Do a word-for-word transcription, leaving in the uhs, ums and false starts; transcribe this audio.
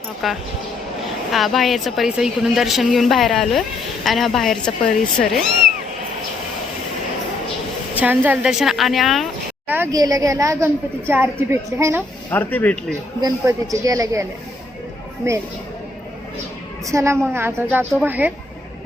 हो का, हा बाहेरचा परिसर. इकडून दर्शन घेऊन बाहेर आलोय आणि हा बाहेरचा परिसर आहे. छान झालं दर्शन. आणि हा गेल्या गेल्या गणपतीची आरती भेटली आहे ना? आरती भेटली. गणपतीची गेल्या गेल्या मेन. चला मग, आता जातो बाहेर.